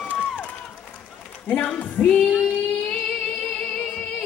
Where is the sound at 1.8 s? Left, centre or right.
Left.